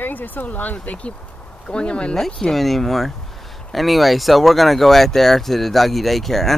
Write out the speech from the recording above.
Earrings are so long that they keep going in my like you anymore. Anyway, so we're gonna go out there to the doggy daycare. And